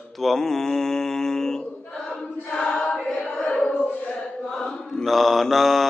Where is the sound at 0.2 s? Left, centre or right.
Centre.